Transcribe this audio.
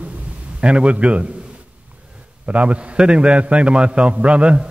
And it was good. But I was sitting there saying to myself, brother,